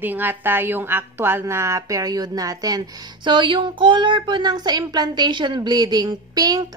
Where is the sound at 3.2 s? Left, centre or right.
Right.